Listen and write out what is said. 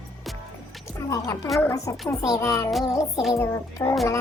அதுக்கப்புறம் சுத்தம் செய்த மீனில் சிறிது உப்பு,